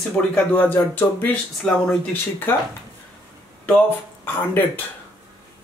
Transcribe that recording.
পরীক্ষা 2024 ইসলাম ও নৈতিক শিক্ষা টপ 100।